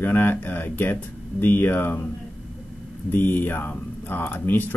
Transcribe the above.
Gonna get the administrator.